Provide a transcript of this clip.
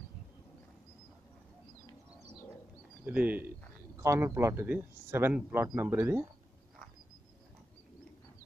ఇది corner plot, ఇది 7 plot number ఇది.